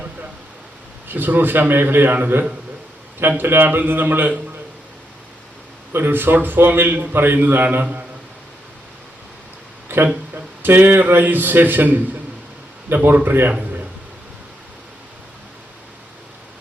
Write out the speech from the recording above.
ശുശ്രൂഷ മേഖലയാണിത്. Cath lab എന്ന് നമ്മൾ ഒരു ഷോർട്ട് ഫോമിൽ പറയുന്നതാണ്. കത്തീറ്ററൈസേഷൻ ലബോറട്ടറിയാണിത്.